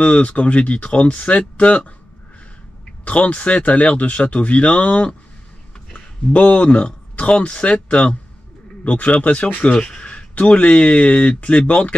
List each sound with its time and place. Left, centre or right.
0.0 s speech: left
3.1 s speech: left
6.3 s speech: left